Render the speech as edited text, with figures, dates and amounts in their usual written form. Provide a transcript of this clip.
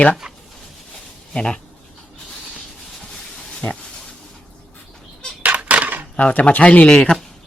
ละ เห็นนะ เนี่ย เราจะมาใช้รีเลย์ครับ